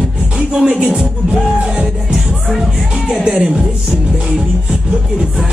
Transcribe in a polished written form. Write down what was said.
He gon' make it to a Benz out of that Datsun. He got that ambition, baby. Look at his eyes.